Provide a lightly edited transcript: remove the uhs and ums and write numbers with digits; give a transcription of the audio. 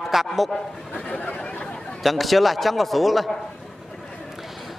កាប់មុខចឹងខ្ជិលអញ្ចឹងក៏ស្រួលដែរ។